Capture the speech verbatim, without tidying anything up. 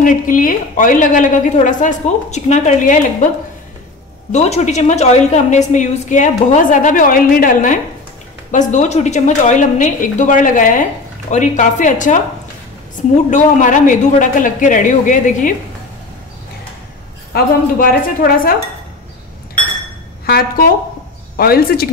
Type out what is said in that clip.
Minute के लिए oil लगा लगा के थोड़ा सा इसको चिकना कर लिया है। लगभग दो छोटी चम्मच ऑयल का हमने इसमें यूज़ किया है। बहुत ज़्यादा भी ऑयल नहीं डालना है, बस दो छोटी चम्मच ऑयल हमने एक दो बार लगाया है और ये काफ़ी अच्छा स्मूथ डो हमारा मेदू वड़ा का लग के रेडी हो गया है। देखिए, अब हम दोबारा से थोड़ा सा हाथ को ऑयल से चिकना।